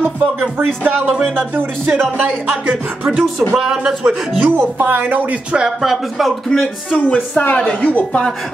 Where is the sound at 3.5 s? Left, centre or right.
Centre.